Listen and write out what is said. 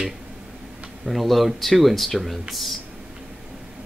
We're going to load two instruments.